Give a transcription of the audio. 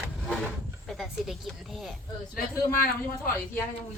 ไปแต่สิได้กินแท้ แล้วถือมาแล้วมันจะมาถอดอยู่เที่ยงยัง